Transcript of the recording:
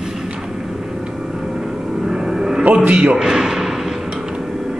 Oddio!